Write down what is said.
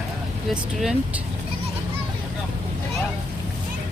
Restaurant.